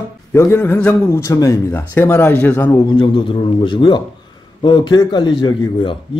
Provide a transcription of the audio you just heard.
여기는 횡성군 우천면입니다. 새마을 IC에서 한 5분 정도 들어오는 곳이고요. 계획관리 지역이고요.